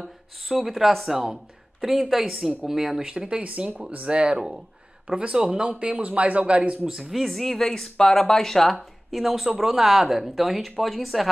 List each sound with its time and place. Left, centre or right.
0.0 s speech: centre
3.1 s speech: right
6.9 s speech: centre
7.2 s speech: centre
9.1 s speech: centre